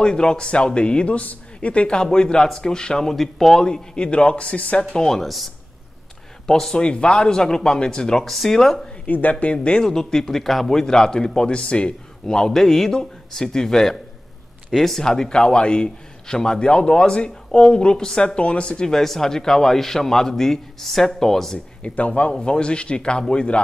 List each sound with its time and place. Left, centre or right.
0.0 s a man's voice: centre
3.2 s speech: centre
3.6 s a man's voice: left
4.9 s speech: centre
6.4 s speech: centre
6.8 s speech: left; by 8.7 s centre
9.0 s speech: left
9.8 s a man's voice: centre
21.8 s speech: left
22.3 s a man's voice: left